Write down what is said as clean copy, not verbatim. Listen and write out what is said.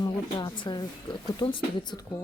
Молота, це котон 100%.